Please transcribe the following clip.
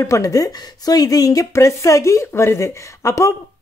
பண்ணுது. ஸோ இது இங்கே ப்ரெஸ் ஆகி வருது. அப்போ.